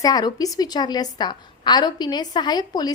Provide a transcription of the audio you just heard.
आरोपीस विचारले असता आरोपीने सहाय्यक पोलीस.